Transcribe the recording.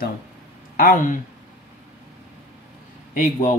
Então, A1 é igual